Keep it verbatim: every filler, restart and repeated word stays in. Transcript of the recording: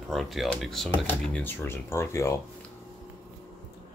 Parkdale, because some of the convenience stores in Parkdale.